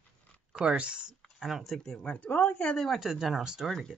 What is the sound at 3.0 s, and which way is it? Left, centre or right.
Speech, centre.